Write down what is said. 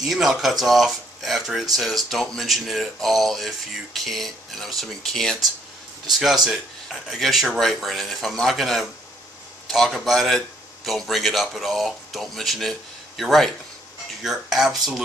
Email cuts off after it says don't mention it at all if you can't, and I'm assuming can't, discuss it. I guess you're right, Brennan. If I'm not going to talk about it, don't bring it up at all. Don't mention it. You're right. You're absolutely